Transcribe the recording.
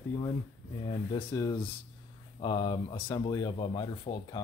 Thielen, and this is assembly of a miterfold